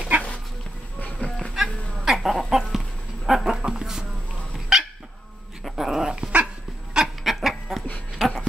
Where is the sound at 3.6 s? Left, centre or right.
Centre.